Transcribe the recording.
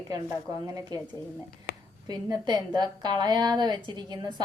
ഉണ്ടാക്കും. അങ്ങനെയൊക്കെയാണ് ചെയ്യുന്നത്. പിന്നത്തെ എന്താ, കളയാതെ വെച്ചിരിക്കുന്ന.